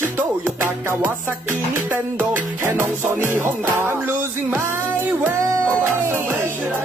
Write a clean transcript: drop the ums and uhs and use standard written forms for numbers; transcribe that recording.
Toyota, Kawasaki, Nintendo, Canon, Sony, Honda. I'm losing my way.